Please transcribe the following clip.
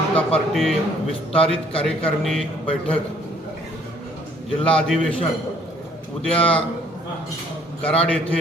जनता party विस्तारित कार्यकारिणी बैठक, जिल्हा अधिवेशन उद्या कराड येथे.